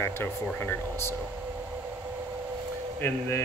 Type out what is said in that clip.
Xacto 400 also. And then